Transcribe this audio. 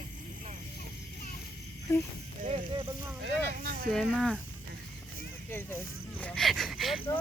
เฮ้ย สวยมาก